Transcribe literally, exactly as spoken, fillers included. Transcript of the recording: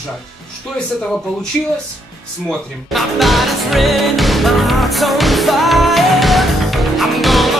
Что из этого получилось? Смотрим. My body's ready, my heart's on fire. I'm gonna